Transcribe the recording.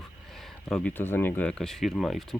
Robi to za niego jakaś firma i w tym.